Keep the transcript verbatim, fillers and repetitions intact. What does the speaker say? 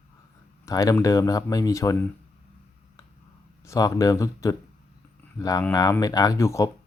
ท้ายเดิมๆนะครับ ไม่มีชน ซอกเดิมทุกจุด รางน้ำเม็ดอาร์คอยู่ครบ